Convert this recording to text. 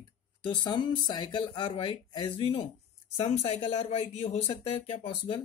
तो some cycle are white, as we know some cycle are white, ये हो सकता है क्या पॉसिबल?